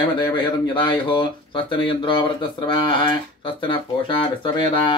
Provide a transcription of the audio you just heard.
దేవహితం యదాయుః స్వస్తి ఇంద్రో వృద్ధశ్రవాః స్వస్తి నః పూషా విశ్వవేదా.